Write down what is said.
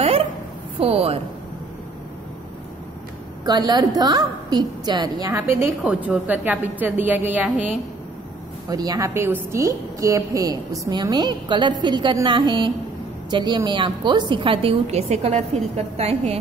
4, colour the picture. यहाँ पे देखो जोकर का पिक्चर दिया गया है और यहाँ पे उसकी कैप है, उसमें हमें कलर फिल करना है। चलिए मैं आपको सिखाती हूँ कैसे कलर फिल करता है।